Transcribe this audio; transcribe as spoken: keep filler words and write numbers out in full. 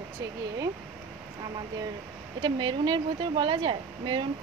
হচ্ছে গিয়ে আমাদের এটা মেরুনের ভেতর বলা যায়, মেরুন।